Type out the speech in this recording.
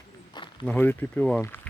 На горі Піп Іван.